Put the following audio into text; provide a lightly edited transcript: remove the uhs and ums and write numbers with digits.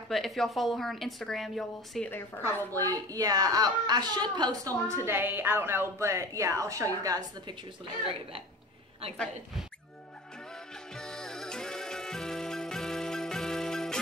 But if y'all follow her on Instagram, y'all will see it there first. Probably, yeah. I should post them today. I don't know, but yeah, I'll show you guys the pictures whenever I get back. I'm excited.